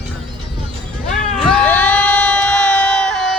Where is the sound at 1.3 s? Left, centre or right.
Centre.